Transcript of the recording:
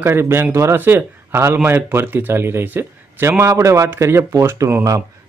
સહકારી બેંક દ્વારા છે હાલમાં એક ભરતી ચાલી રહી છે, જેમાં આપણે વાત કરીએ પોસ્ટનું નામ.